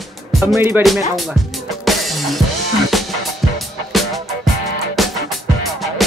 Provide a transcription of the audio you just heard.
अब मेरी बारी, मैं खाऊंगा।